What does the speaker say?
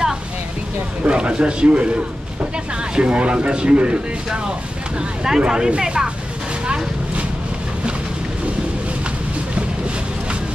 过来，把这收的咧，先予人较收的。来，找你800。来。